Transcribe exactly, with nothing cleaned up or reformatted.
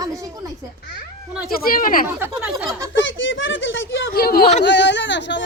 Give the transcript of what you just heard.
কিছু হবে না। কি হবো?